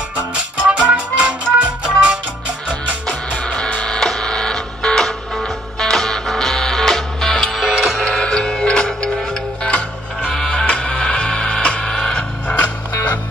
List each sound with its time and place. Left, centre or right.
0.7 s music: right
3.3 s printer: left; by 7.9 s centre
7.9 s music: centre
9.6 s music: left